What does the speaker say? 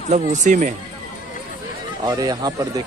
मतलब उसी में है। और यहाँ पर देख।